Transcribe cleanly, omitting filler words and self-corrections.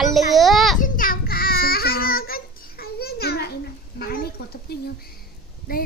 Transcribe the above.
Lứa. Xin chào. Xin chào. Im lặng, im lặng. Mãi này có tập kinh không? Đây.